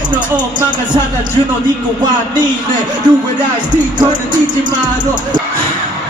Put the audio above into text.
너 엄마가 사다 준 옷 입고 와. 니네 누구라 스티커는 잊지 마로.